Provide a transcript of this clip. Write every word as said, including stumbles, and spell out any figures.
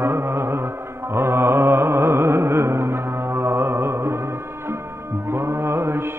Baş.